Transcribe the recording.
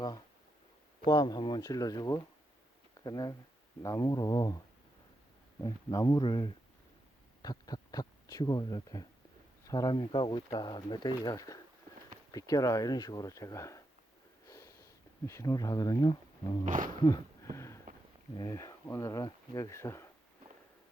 고함 한번 질러주고, 그다음에 나무를 탁탁탁 치고 이렇게 사람이 가고 있다, 멧돼지야 비켜라, 이런 식으로 제가 신호를 하거든요. 예, 오늘은 여기서.